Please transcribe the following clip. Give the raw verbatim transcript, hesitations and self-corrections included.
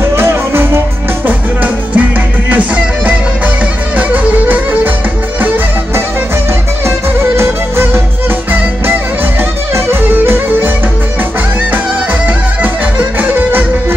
Πόνο μου τον κρατείς.